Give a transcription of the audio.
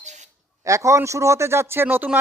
এখন শুরু হতে যাচ্ছে নতুন।